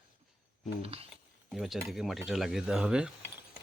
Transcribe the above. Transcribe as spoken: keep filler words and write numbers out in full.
হুম, এবার চারদিকে মাটিটা লাগিয়ে দেওয়া হবে।